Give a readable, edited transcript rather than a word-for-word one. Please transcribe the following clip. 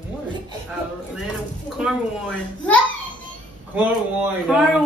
Oh, Landon, corn one. Corn one. Corn.